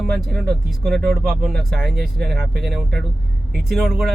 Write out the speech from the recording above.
మంచిగానే ఉంటాం. తీసుకునేటోడు పాపం నాకు సాయం చేసిన హ్యాపీగానే ఉంటాడు, ఇచ్చినోడు కూడా.